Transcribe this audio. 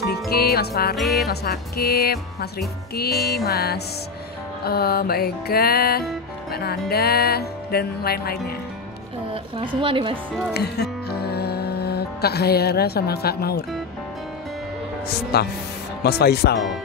Diki, Mas Farid, Mas Hakib, Mas Rifki, Mbak Ega, Mbak Nanda, dan lain-lainnya. Kenal semua nih, Mas. Kak Hayara sama Kak Maur. Staff Mas Faisal.